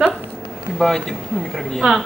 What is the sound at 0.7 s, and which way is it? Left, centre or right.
Speech, centre.